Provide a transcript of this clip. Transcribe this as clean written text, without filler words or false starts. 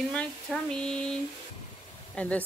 In my tummy. And this.